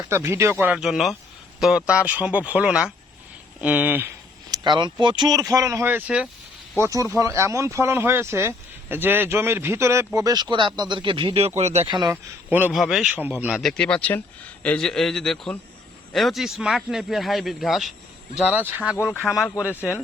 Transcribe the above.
একটা ভিডিও করার জন্য, তো তার সম্ভব হলো না, কারণ প্রচুর ফলন হয়েছে, প্রচুর ফলন, এমন ফলন হয়েছে যে জমির ভিতরে প্রবেশ করে আপনাদেরকে ভিডিও করে দেখানো কোনোভাবেই সম্ভব না। দেখতেই পাচ্ছেন, এই যে দেখুন, এই হচ্ছে smart Napier hybrid ঘাস। যারা ছাগল খামার করেছেন।